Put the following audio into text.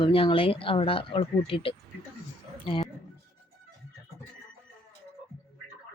ഞങ്ങളെ അവിടെ അവളെ പൂട്ടിയിട്ട്.